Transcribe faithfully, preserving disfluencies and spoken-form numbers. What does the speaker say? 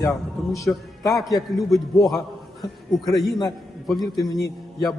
Тому що так, як любить Бога Україна, повірте мені, я.